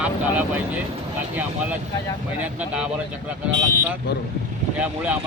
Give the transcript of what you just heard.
माफ झाला पाहिजे, का की आम्हाला महिन्यातनं 10-12 चक्रा कराव्या लागतात. त्यामुळे आम्हाला.